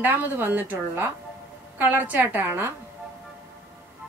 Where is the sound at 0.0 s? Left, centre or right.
Right.